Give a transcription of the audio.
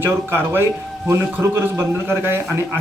त्यांच्यावर कारवाई होणं खरोखरच बंधनकारक आहे आणि.